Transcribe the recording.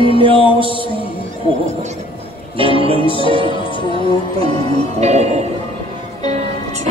了生活，人们四处奔波。